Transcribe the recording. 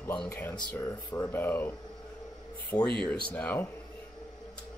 Lung cancer for about 4 years now.